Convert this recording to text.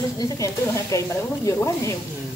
Đi xét nghiệm tiểu đường thai kỳ mà lại uống nước dừa quá nhiều.